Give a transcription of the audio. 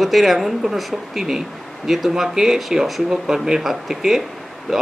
জগতের এমন কোনো শক্তি নেই যে তোমাকে সেই অশুভ কর্মের হাত থেকে।